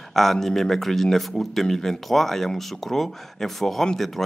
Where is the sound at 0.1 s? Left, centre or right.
Centre.